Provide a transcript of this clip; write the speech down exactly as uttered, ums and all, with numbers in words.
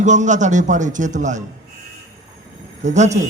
গঙ্গা তার এপারে চেতলায়, ঠিক আছে।